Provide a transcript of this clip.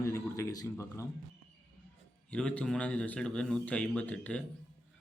தேதி கொடுத்த கெஸிங் பார்க்கலாம். 23ஆம் தேதி ரிசல்ட் பார்த்தீங்கன்னா 158.